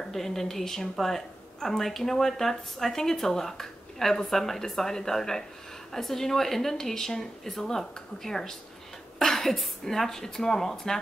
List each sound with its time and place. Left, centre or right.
0.1 s a woman's voice: centre